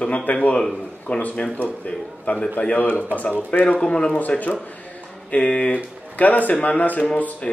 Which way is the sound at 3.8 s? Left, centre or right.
Left.